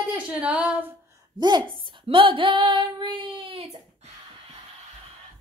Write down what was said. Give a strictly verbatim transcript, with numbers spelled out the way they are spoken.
Edition of Miss McGurn Reads.